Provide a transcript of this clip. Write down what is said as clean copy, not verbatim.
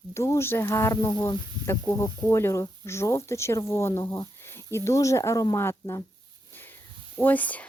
Дуже гарного такого кольору, жовто-червоного і дуже ароматна. Ось.